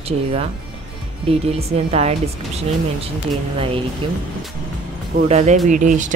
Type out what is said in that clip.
ചെയ്യുക. ഡീറ്റെയിൽസ് ഞാൻ താഴെ ഡിസ്ക്രിപ്ഷനിൽ മെൻഷൻ ചെയ്യുന്നതായിരിക്കും. കൂടാതെ വീഡിയോ.